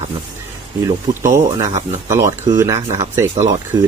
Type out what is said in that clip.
ครับนะมีหลวงปู่โต๊ะนะครับนะตลอดคืนนะครับเสกตลอดคืน